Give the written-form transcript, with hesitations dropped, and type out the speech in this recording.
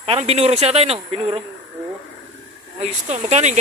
Parang binuro siya tayo, no? Binuro. Oo. Ayos to. Magkano yung